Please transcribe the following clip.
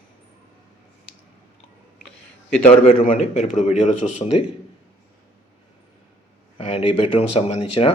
ఈ third bedroom అండి మీరు ఇప్పుడు వీడియోలో చూస్తుంది. అండ్ ఈ బెడ్రూమ్కి సంబంధించిన